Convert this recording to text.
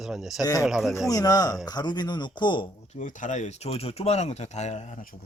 세탁을 하라는 퐁퐁이나 예. 가루비누 넣고 여기 달아요. 저 조그만한 거 저 다 하나 줘보세요.